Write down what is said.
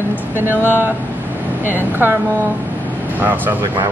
Vanilla and caramel. Wow, sounds like my